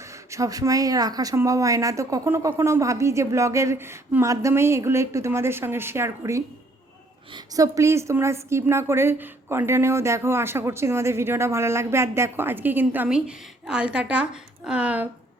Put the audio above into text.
সবসময় রাখা সম্ভব হয় না। তো কখনো কখনো ভাবি যে ব্লগের মাধ্যমেই এগুলো একটু তোমাদের সঙ্গে শেয়ার করি। সো প্লিজ তোমরা স্কিপ না করে কন্টিনিউ দেখো, আশা করছি তোমাদের ভিডিওটা ভালো লাগবে। আর দেখো আজকে কিন্তু আমি আলতাটা